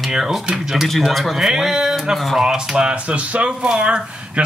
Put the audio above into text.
Here. Oh, Pikachu, that's where the point. And a Froslass. So far, just.